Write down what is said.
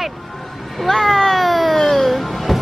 Whoa!